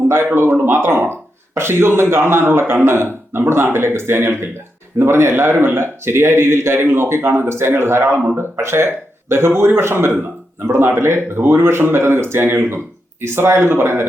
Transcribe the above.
ഉണ്ടായിട്ടുള്ളത് കൊണ്ട് മാത്രമാണ്. പക്ഷെ ഇതൊന്നും കാണാനുള്ള കണ്ണ് നമ്മുടെ നാട്ടിലെ ക്രിസ്ത്യാനികൾക്കില്ല. എന്ന് പറഞ്ഞാൽ എല്ലാവരുമല്ല, ശരിയായ രീതിയിൽ കാര്യങ്ങൾ നോക്കിക്കാണുന്ന ക്രിസ്ത്യാനികൾ ധാരാളമുണ്ട്. പക്ഷേ ബഹുഭൂരിപക്ഷം വരുന്ന നമ്മുടെ നാട്ടിലെ ബഹുഭൂരിപക്ഷം വരുന്ന ക്രിസ്ത്യാനികൾക്കും ഇസ്രായേൽ എന്ന് പറയുന്ന